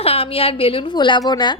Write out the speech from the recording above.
আমি আর বেলুন ফোলাবো না।